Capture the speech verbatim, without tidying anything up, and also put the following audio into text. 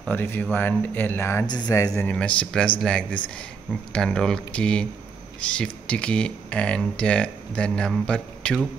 Or if you want a large size, then you must press like this, control key, shift key and uh, the number two.